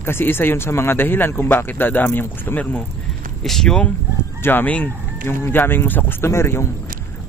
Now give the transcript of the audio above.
Kasi isa yun sa mga dahilan kung bakit dadami yung customer mo is yung jamming. Yung jamming mo sa customer, yung